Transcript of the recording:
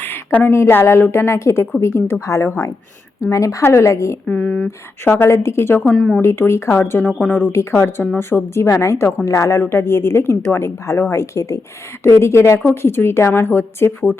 কারণ এই লাল আলুটা না খেতে খুবই কিন্তু ভালো হয়, মানে ভালো লাগে। সকালের দিকে যখন মুড়ি টুড়ি খাওয়ার জন্য, কোনো রুটি খাওয়ার জন্য সবজি বানাই, তখন লাল আলুটা দিয়ে দিলে কিন্তু অনেক ভালো হয় খেতে। তো এদিকে দেখো খিচুড়িটা আমার হচ্ছে, ফুট।